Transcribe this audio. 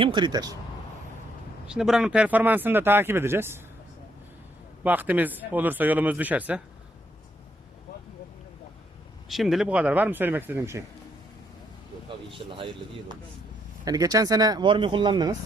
Kriter. Şimdi buranın performansını da takip edeceğiz. Vaktimiz olursa, yolumuz düşerse. Şimdilik bu kadar. Var mı söylemek istediğim şey? Yok abi, inşallah hayırlı bir yıl olur. Yani geçen sene Wormi kullandınız.